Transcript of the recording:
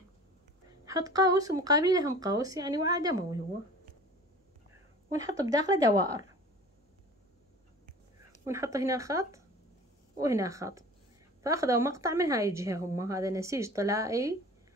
نحط قوس ومقابلهم قوس، يعني وعاء دموي هو، ونحط بداخله دوائر، ونحط هنا خط وهنا خط. فأخذوا مقطع من هاي الجهة هم، هذا نسيج طلائي.